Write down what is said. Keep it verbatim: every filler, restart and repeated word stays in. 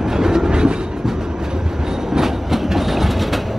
(no speech)